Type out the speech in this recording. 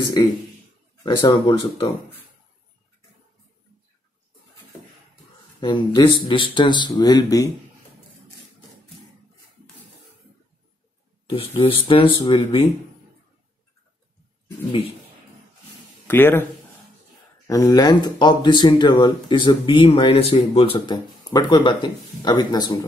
A, ऐसा मैं बोल सकता हूं। And this distance will be B. Clear है? And length of this interval is a b minus a बोल सकते हैं, बट कोई बात नहीं, अब इतना समझो।